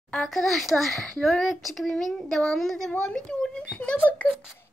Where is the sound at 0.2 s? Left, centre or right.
Centre; by 4.3 s left.